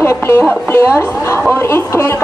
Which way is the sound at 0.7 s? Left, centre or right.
Left.